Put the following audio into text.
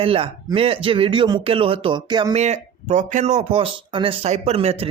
પહેલાં મેં જે વિડીયો મૂકેલો હતો કે અમે પ્રોફેનોફોસ અને સાયપરમેથ્રિન.